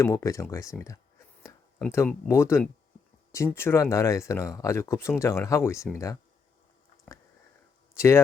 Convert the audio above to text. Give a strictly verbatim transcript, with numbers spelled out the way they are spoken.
오 배 증가했습니다. 아무튼 모든 진출한 나라에서는 아주 급성장을 하고 있습니다. 제약.